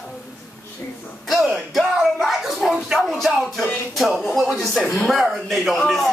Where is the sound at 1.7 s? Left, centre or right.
Centre.